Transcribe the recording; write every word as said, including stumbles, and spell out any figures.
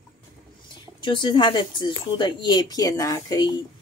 就是它的紫苏的叶片啊，可以。